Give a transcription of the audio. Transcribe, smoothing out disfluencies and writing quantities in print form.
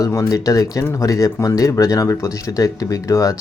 মন্দিরটা দেখছেন হরিদেব মন্দির, ব্রজনাভের প্রতিষ্ঠিত একটি বিগ্রহ আছে।